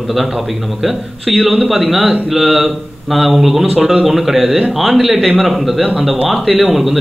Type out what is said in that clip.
தான் டாபிக் நமக்கு. ஸோ இதில் வந்து பார்த்தீங்கன்னா இதில் நான் உங்களுக்கு ஒன்றும் சொல்கிறதுக்கு ஒன்றும் கிடையாது. On delay timer அப்படின்றது அந்த வார்த்தையிலே உங்களுக்கு வந்து.